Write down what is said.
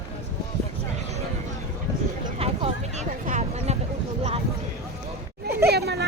ขายของไม่ดีสงสารมันนะไปอุดหนุนร้านมัน เรียมมา